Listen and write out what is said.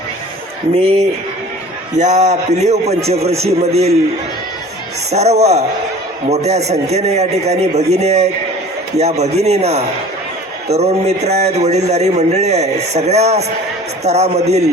मी या पिलीव पंचक्रोशीमधील सर्व मोठ्या संख्येने या ठिकाणी भगिनी आहेत, या भगिनींना, तरुण मित्र आहेत, वडीलधारी मंडळी आहे, सगळ्या स्तरामधील.